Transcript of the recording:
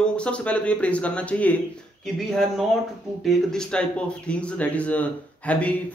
लोगों को सबसे पहले तो ये परहेज करना चाहिए कि we have not to take this type of things that is heavy.